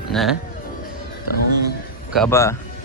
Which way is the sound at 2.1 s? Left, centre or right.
Centre.